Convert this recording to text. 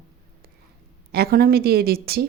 এখন আমি দিয়ে দিচ্ছি।